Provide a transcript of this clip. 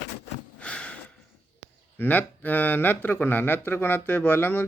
নেত্রকোনাতে broiler.